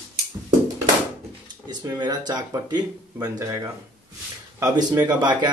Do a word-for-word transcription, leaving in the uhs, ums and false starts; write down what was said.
इसमें मेरा चाक पट्टी बन जाएगा। अब इसमें का बाकी।